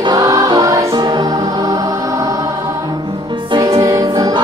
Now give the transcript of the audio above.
Elijah. Satan's a